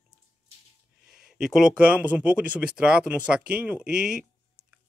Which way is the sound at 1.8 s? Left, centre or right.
Centre.